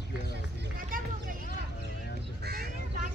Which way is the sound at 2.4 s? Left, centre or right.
Right.